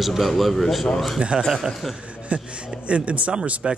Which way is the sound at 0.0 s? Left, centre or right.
Centre.